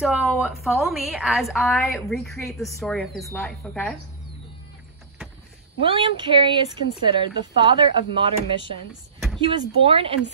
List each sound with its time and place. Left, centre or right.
0.0 s a woman's voice: centre
5.8 s speech: centre
9.8 s speech: centre